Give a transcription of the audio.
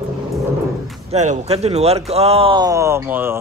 Claro, buscate un lugar cómodo.